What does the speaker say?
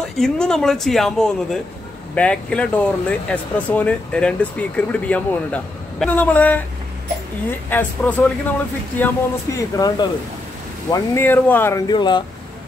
ഇന്ന് നമ്മൾ ചെയ്യാൻ പോകുന്നത് ബാക്കിലെ ഡോറിൽ എസ്പ്രസോന് രണ്ട് സ്പീക്കർ പിടിപ്പിക്കാൻ പോകുന്നുണ്ടാ. പിന്നെ നമ്മള് ഈ എസ്പ്രസോയിലേക്ക് നമ്മൾ ഫിറ്റ് ചെയ്യാൻ പോകുന്ന സ്പീക്കറാണ് കേട്ടത്. 1 ഇയർ വാറണ്ടി ഉള്ള.